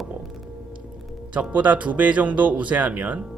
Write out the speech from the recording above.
적보다 2배 정도 우세하면